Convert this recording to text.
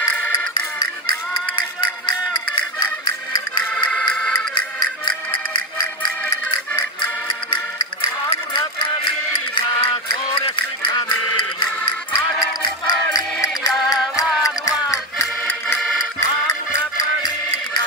Vamos, rapariga, por esse caminho, para Maria lá no altinho. Vamos, rapariga.